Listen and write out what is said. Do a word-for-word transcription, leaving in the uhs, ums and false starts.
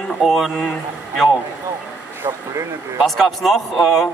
Und ja, was gab's noch? Äh,